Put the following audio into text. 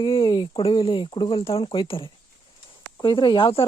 ಕುಡುವಿಲಿ ಕುಡುಗೋಲು ತಗೊಂಡು ಕೊಯ್ತಾರೆ. ಕೊಯ್ದರೆ ಯಾವ ಥರ.